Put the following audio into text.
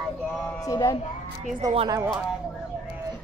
See, Dad? He's the one I want.